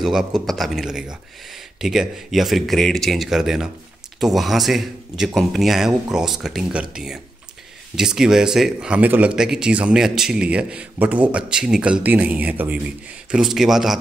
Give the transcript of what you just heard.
होगा, आपको पता भी नहीं लगेगा, ठीक है। या फिर ग्रेड चेंज कर देना। तो वहाँ से जो कंपनियाँ हैं वो क्रॉस कटिंग करती हैं, जिसकी वजह से हमें तो लगता है कि चीज़ हमने अच्छी ली है, बट वो अच्छी निकलती नहीं है कभी भी। फिर उसके बाद।